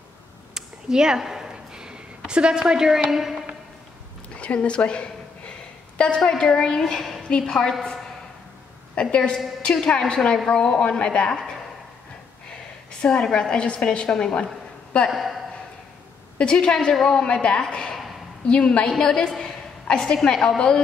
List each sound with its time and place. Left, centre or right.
0.6 s a sound: centre
4.4 s a sound: left
5.9 s a woman's voice: centre
7.2 s a woman's voice: centre
8.9 s a woman's voice: left
13.0 s a woman's voice: centre
15.0 s speech: centre
16.3 s a woman's voice: centre
18.9 s a woman's voice: centre